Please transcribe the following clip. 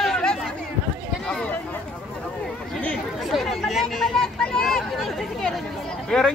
Balik, balik, balik! Kuya.